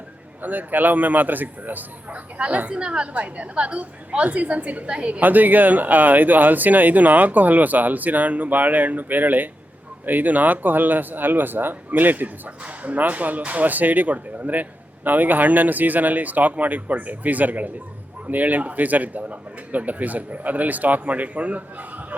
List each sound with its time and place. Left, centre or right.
0.4 s a woman's voice: right
5.2 s speech: right